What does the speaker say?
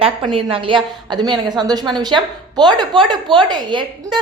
Take பண்ணியிருந்தாங்க இல்லையா, அதுவுமே எனக்கு சந்தோஷமான விஷயம். போடு போடு போடு, எந்த